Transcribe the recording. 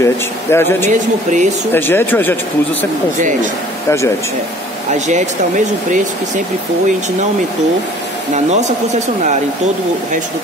Jet. É a Jet. O mesmo preço. É Jet ou é Jet Plus? Eu sempre confundo. Jet. É a Jet. É. A Jet está o mesmo preço que sempre foi, a gente não aumentou na nossa concessionária, em todo o resto do